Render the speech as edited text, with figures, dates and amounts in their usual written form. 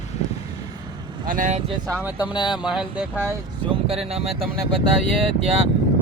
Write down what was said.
અને જે સામે તમને મહેલ દેખાય, ઝૂમ કરીને અમે તમને બતાવીએ ત્યાં.